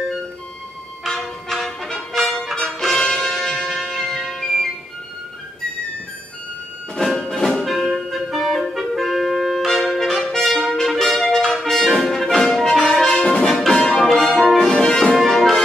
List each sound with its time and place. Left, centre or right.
1.0 s music: centre
7.0 s clarinet: centre
10.4 s trumpet: centre
11.5 s brass instrument: centre
12.8 s brass instrument: centre
13.5 s music: centre
14.4 s brass instrument: centre
14.7 s music: centre
15.1 s music: centre